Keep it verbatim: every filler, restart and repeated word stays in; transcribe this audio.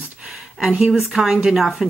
And he was kind enough and